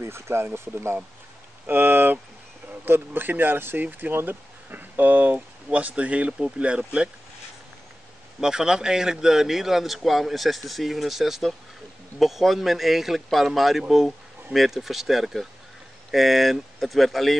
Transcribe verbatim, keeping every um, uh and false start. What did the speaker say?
Twee verklaringen voor de naam. Uh, tot begin jaren zeventienhonderd uh, was het een hele populaire plek. Maar vanaf eigenlijk de Nederlanders kwamen in zestien zevenenzestig, begon men eigenlijk Paramaribo meer te versterken. En het werd alleen